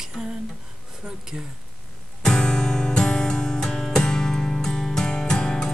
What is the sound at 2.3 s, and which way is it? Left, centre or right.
Music, centre.